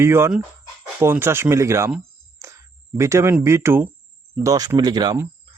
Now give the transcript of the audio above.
B1 50 milligram, vitamin B2 10 milligram.